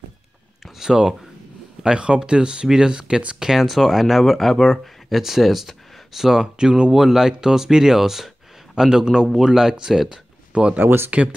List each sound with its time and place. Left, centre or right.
0.7 s speech: centre
3.5 s speech: centre
10.5 s speech: right